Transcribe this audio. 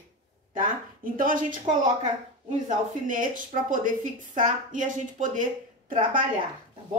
tá? Então, a gente coloca uns alfinetes para poder fixar e a gente poder trabalhar, tá bom?